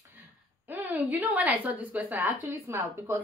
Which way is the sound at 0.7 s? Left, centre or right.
Right.